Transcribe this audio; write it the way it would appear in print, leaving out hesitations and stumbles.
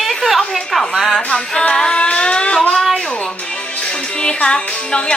นี่คือเอาเพลงเก่ามาทำใช่ไหม ก็ว่าอยู่ คุณพี่คะน้องอยาก